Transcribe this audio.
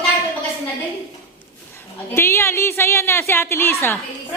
Tiya, Lisa yan na, si Ate Lisa.